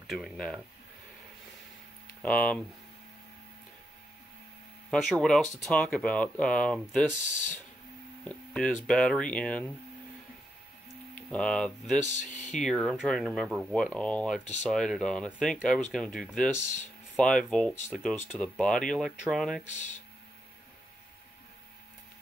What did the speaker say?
Doing that. Not sure what else to talk about. This is battery in. This here, I'm trying to remember what all I've decided on. I think I was going to do this 5 volts that goes to the body electronics.